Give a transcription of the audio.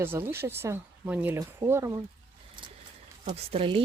Залишиться моніліформи, австралійські.